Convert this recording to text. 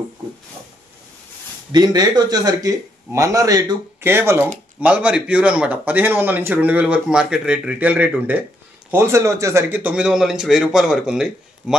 దీని రేట్ వచ్చేసరికి మన రేటు కేవలం మల్బరీ ప్యూర్ అనమాట 1500 నుంచి 2000 వరకు market rate, retail rate ఉంటే హోల్సేల్లో వచ్చేసరికి 900 నుంచి 1000 రూపాయల వరకు ఉంది.